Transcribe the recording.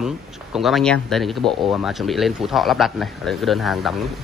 Cùng các anh em, đây là những cái bộ mà chuẩn bị lên Phú Thọ lắp đặt này, đây là cái đơn hàng đóng.